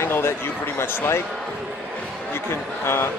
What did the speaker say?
Angle that you pretty much like. You can